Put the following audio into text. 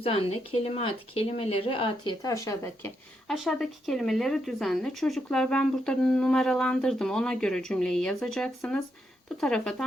Düzenle kelimat kelimeleri atiyeti aşağıdaki. Aşağıdaki kelimeleri düzenle. Çocuklar, ben burada numaralandırdım. Ona göre cümleyi yazacaksınız. Bu tarafa da